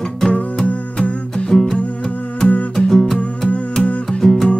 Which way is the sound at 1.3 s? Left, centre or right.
Centre.